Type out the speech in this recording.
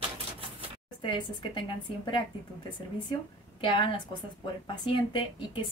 Ustedes es que tengan siempre actitud de servicio, que hagan las cosas por el paciente y que